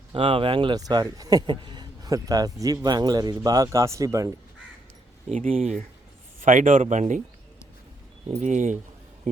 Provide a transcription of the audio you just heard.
Wrangler, sorry, jeep Wrangler. ఇది బాగా costly బండి. ఇది 5 డోర్ బండి. ఇది.